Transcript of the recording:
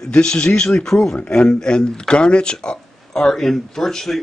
This is easily proven, and garnets are in virtually